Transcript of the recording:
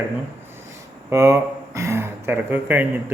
അപ്പോൾ തിരക്കൊക്കെ കഴിഞ്ഞിട്ട്.